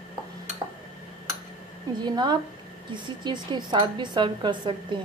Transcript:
ये ना आप किसी चीज़ के साथ भी सर्व कर सकते हैं।